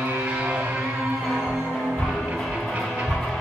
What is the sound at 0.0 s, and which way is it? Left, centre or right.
Music, right.